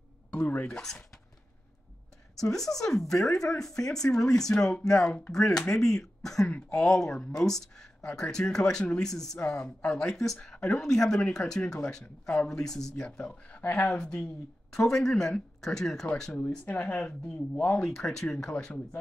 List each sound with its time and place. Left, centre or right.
0.3 s speech: left
0.7 s speech: centre
2.5 s speech: centre
16.3 s speech: left